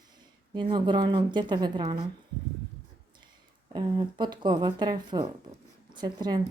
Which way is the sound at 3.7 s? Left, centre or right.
Centre.